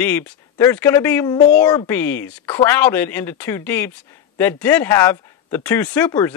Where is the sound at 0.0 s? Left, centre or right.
Centre.